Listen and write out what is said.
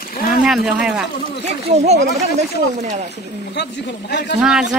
ꯉꯥ ꯃꯌꯥꯝꯁꯦ ꯌꯦꯡꯉꯨ ꯍꯥꯏꯕ꯫ ꯍꯦꯛ ꯆꯣꯡꯕ ꯍꯧꯕꯗ ꯃꯊꯪ ꯃꯊꯪ ꯆꯣꯡꯕꯅꯦ ꯍꯥꯏꯕ ꯁꯤꯗꯤ꯫ ꯉꯥꯁꯦ꯫